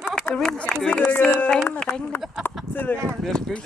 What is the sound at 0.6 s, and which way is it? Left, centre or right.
Speech, centre.